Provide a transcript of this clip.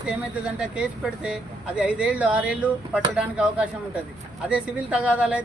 ఏమవుతుందంటే కేసు పెడితే అది 5 ఏళ్ళు 6 ఏళ్ళు పట్టడానికి అవకాశం ఉంటుంది. అదే సివిల్ తగాదాలు.